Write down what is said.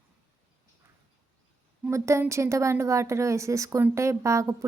మొత్తం చింతపండు వాటర్ వేసేసుకుంటే బాగా.